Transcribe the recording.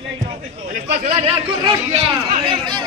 El espacio, dale, dale, corre, hostia.